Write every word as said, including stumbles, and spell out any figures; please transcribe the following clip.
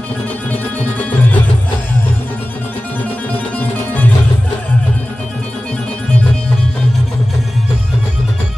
(no speech)